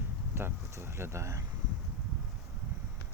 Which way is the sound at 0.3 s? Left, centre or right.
Right.